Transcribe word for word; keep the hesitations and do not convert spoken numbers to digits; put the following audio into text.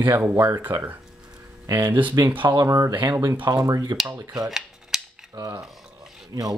You have a wire cutter, and this being polymer, the handle being polymer, you could probably cut uh, you know,